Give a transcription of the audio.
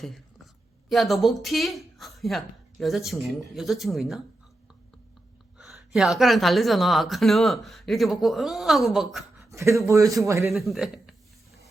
야, 너 먹티? 야, 여자친구 있나? 야, 아까랑 다르잖아. 아까는 이렇게 먹고 응 하고 막 배도 보여주고 막 이랬는데.